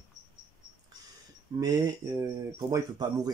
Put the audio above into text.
Mais pour moi, il peut pas mourir.